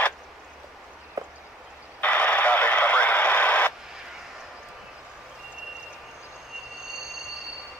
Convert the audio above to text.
Copy, separation.